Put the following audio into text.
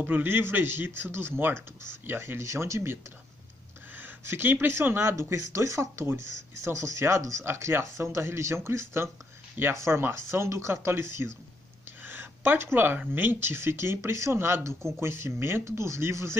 Sobre o livro egípcio dos mortos e a religião de Mitra. Fiquei impressionado com esses dois fatores, estão associados à criação da religião cristã e à formação do catolicismo. Particularmente, fiquei impressionado com o conhecimento dos livros.